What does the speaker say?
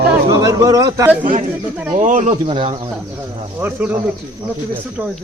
সবার বড়। ও লতি মানে আমার। ওর ছোট লতি।